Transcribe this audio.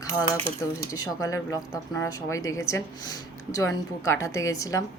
খাওয়া দাওয়া করতে বসেছি। সকালের ব্লগ তো আপনারা সবাই দেখেছেন। জয়নপুর কাটাতে গেছিলাম।